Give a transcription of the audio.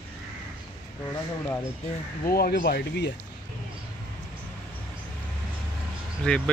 थोड़ा सा उड़ा लेते हैं, वो आगे वाइट भी है।